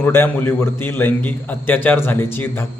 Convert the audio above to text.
मुरड्या मुलीवरती लैंगिक अत्याचार झाल्याची.